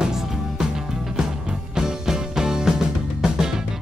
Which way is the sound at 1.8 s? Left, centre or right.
Centre.